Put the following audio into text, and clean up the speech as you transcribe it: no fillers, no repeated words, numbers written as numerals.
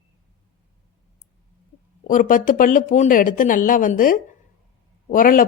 ஒரு 10 பல்லு பூண்டு எடுத்து நல்லா வந்து உரல்ல.